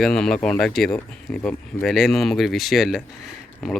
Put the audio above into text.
നമ്മളെ കോൺടാക്ട് ചെയ്തു. ഇപ്പം വിലയൊന്നും നമുക്കൊരു വിഷയമല്ല. നമ്മൾ.